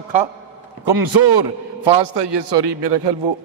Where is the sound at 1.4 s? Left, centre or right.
Right.